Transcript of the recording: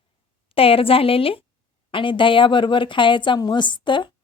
तयार झालेले आणि दह्याबरोबर खायचा मस्त.